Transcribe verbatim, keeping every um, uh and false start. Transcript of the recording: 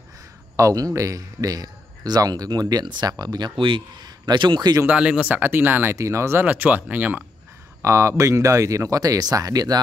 Ống để để dòng cái nguồn điện sạc vào bình ắc quy. Nói chung khi chúng ta lên con sạc Atina này thì nó rất là chuẩn anh em ạ. À, bình đầy thì nó có thể xả điện ra.